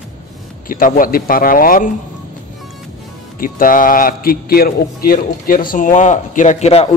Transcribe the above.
Kita buat di paralon, kita kikir, ukir, ukir semua. Kira-kira